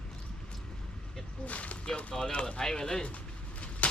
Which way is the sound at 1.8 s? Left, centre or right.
Left.